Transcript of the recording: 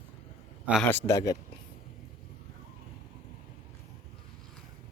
Ahas dagat.